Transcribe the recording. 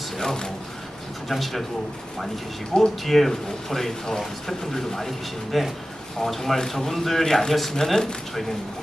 뭐 분장실에도 많이 계시고 뒤에 오퍼레이터 스태프분들도 많이 계시는데 정말 저분들이 아니었으면은 저희는.